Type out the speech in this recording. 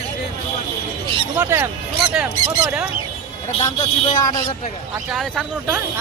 তোমার টাইম, তোমার টাইম কত এটা? এটা দাম চাচ্ছি ভাই 8,000 টাকা। আচ্ছা, আর সানকোনটা?